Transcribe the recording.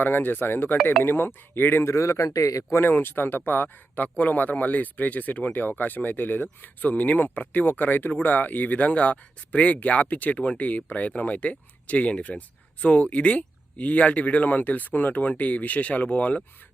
పరంగా చేస్తాను. ఎందుకంటే మినిమం 7-8 రోజుల కంటే ఎక్కువనే ఉంచుతాను తప్ప తక్కువలో మాత్రం మళ్ళీ స్ప్రే చేసేటువంటి అవకాశం అయితే లేదు. సో మినిమం ప్రతి ఒక్క రైతులు కూడా ఈ విధంగా స్ప్రే గ్యాప్ ఇచ్చేటువంటి ప్రయత్నం అయితే చేయండి ఫ్రెండ్స్. సో ఇది ఇవాల్టి వీడియోలో మనం తెలుసుకున్నటువంటి విశేషాలు భవాన్లు.